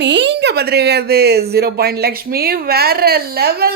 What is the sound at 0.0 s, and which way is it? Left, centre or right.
A woman's voice, right.